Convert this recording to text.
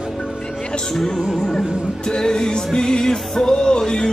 2 days before you.